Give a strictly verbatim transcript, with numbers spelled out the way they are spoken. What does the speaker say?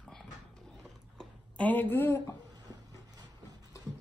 Ain't it good?